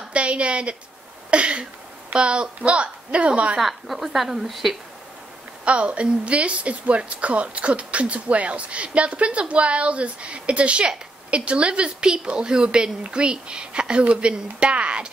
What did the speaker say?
They named it. Well, what? Never mind. What was that on the ship? Oh, and this is what it's called. It's called the Prince of Wales. Now, the Prince of Wales it's a ship. It delivers people who have been bad.